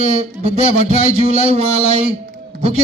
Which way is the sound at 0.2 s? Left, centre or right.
Right.